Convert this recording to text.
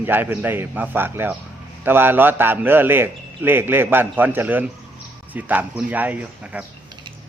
ยายเพิ่นได้มาฝากแล้ว แต่ว่ารอตามเด้อเลขบ้านพรเจริญ สิตามคุณยายอยู่นะครับ